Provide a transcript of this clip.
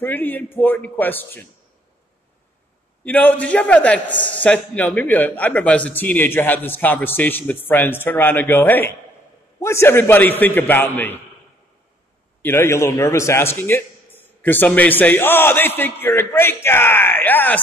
Pretty important question. You know, did you ever have that set, you know, maybe I remember as a teenager, I had this conversation with friends, turn around and go, hey, what's everybody think about me? You know, you're a little nervous asking it, because some may say, oh, they think you're a great guy. Ah,